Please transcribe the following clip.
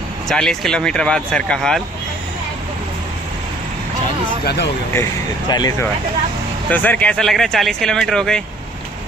40 kilometre बाद sir का हाल। 40 ज़्यादा हो गया। 40 हुआ। तो सर कैसा लग रहा है, 40 किलोमीटर हो गए?